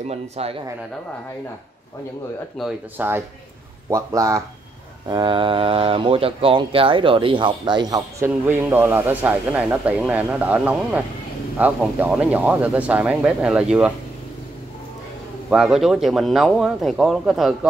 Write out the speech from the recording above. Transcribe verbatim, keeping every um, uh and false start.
Mình xài cái hàng này rất là hay nè, có những người ít người ta xài, hoặc là à, mua cho con cái rồi đi học đại học, sinh viên rồi là ta xài cái này nó tiện nè, nó đỡ nóng nè. Ở phòng trọ nó nhỏ thì ta xài mấy bếp này là vừa. Và cô chú chị mình nấu á, thì có cái thời có.